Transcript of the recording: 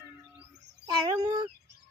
હવે હું.